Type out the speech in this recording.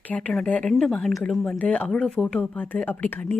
கேப்டனோட 2 மகன்களும் வந்து அவரோட ஃபோட்டோவை பார்த்து அப்படி கண்ணீர்.